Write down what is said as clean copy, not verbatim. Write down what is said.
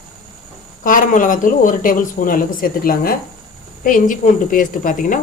கார மிளகாத்தூள் 1 table spoon அளவுக்கு சேர்த்துக்கலாங்க. இப்போ இஞ்சி பூண்டு பேஸ்ட்டு பார்த்திங்கன்னா